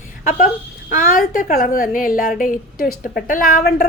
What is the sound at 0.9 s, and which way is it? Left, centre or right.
A woman's voice, left.